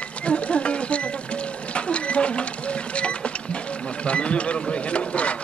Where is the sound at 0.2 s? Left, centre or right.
Left.